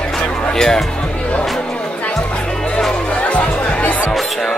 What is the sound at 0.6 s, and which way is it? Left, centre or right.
Speech, centre.